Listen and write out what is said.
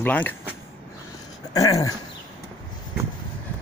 Blank.